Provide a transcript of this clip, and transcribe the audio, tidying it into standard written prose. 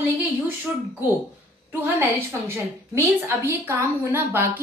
बोलेंगे you should go to her marriage function, means अभी ये काम होना बाकी।